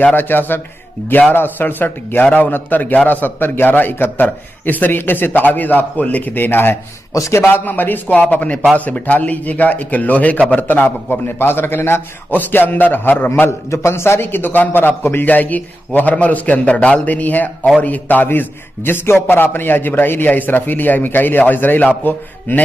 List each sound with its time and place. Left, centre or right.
0.0 s a man's voice: left
7.2 s a man's voice: left
7.4 s a man's voice: left
13.5 s a man's voice: left